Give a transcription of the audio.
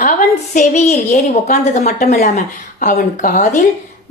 அவன் செவியில் ஏறி உக்காந்தது மட்டும் இல்லாம அவன் காதில்